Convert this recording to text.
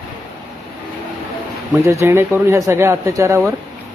म्हणजे जेणेकरून ह्या सगळ्या अत्याचारावर.